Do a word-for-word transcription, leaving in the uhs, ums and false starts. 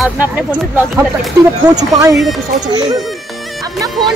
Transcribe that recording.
मैं अपने फोन से ब्लॉगिंग हम टट्टी में फोन छुपाए हैं, देखो शौचालय में। अपना फोन।